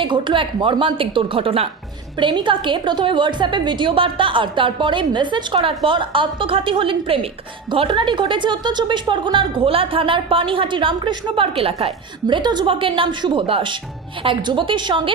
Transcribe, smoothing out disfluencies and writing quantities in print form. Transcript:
ঘটল এক মর্মান্তিক দুর্ঘটনা। প্রেমিকাকে প্রথমে হোয়াটসঅ্যাপে ভিডিও বার্তা আর তারপরে মেসেজ করার পর আত্মঘাতী হলেন প্রেমিক। ঘটনাটি ঘটেছে উত্তর 24 পরগনার ঘোলা থানার পানিহাটি রামকৃষ্ণ পার্ক এলাকায়। মৃত যুবকের নাম শুভ দাস। এক যুবতীর সঙ্গে